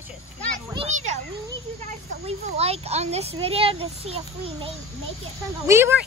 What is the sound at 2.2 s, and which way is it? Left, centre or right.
A child's voice, centre.